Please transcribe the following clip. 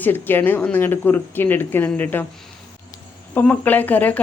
എടുക്കുകയാണ്, ഒന്നിങ്ങോട്ട് കുറുക്കിണ്ട് എടുക്കുന്നുണ്ട് കേട്ടോ. അപ്പം മക്കളെ കറിയൊക്കെ.